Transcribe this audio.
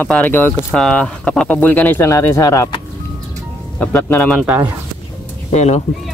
Pare ko, sa kapapabulkanize lang natin sa harap. Na-flat na naman tayo. Ayan o.